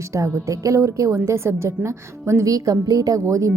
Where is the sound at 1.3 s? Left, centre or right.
Right.